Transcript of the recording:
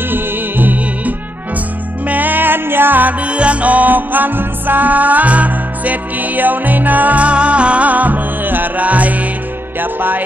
แม้นยาเดือนออกพรรษาเสร็จเกี่ยวในนา เมื่อไร จะไป